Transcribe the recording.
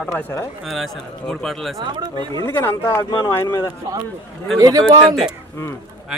పాట రాశారా? రాశాను, 3 పాటలు రాశాను. ఓకే, ఎందుకని అంత అభిమానం ఆయన మీద? ఇది బాగుంది.